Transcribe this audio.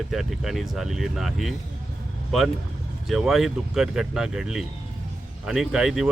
त्या ठिकाणी झालेली नाही. पण जेव्हा ही दुःखद घटना घडली आणि काही दिवस.